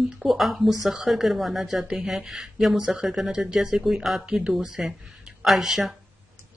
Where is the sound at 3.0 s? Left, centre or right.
Centre.